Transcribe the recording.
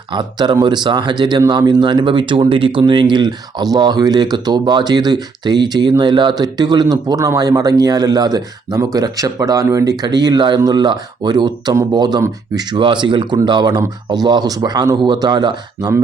അത്തരമൊരു സാഹചര്യം നാം ഇന്ന് അനുഭവിച്ചു കൊണ്ടിരിക്കുന്നുവെങ്കിൽ അള്ളാഹുവിലേക്ക് തൗബ ചെയ്ത് ചെയ്യുന്ന എല്ലാ തെറ്റുകളിൽ നിന്നും പൂർണ്ണമായി മടങ്ങിയാലല്ലാതെ നമുക്ക് രക്ഷപ്പെടാൻ വേണ്ടി കഴിയില്ല എന്നുള്ള ഒരു ഉത്തമ ബോധം വിശ്വാസികൾക്കുണ്ടാവണം. അള്ളാഹു സുബ്ഹാനഹു വ തആല നമ്മെ.